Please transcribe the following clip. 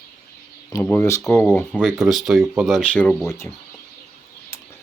Обов'язково використаю в подальшій роботі.